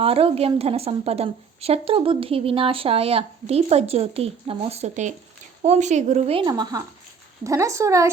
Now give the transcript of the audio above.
ಆರೋಗ್ಯಂ ಧನ ಸಂಪದಂ ಶತ್ರುಬುದ್ಧಿ ವಿನಾಶಾಯ ದೀಪಜ್ಯೋತಿ ನಮೋಸ್ತುತೆ. ಓಂ ಶ್ರೀ ಗುರುವೇ ನಮಃ. ಧನಸ್ಸು.